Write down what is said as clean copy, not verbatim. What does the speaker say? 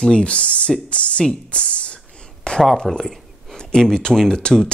Sleeve seats properly in between the two.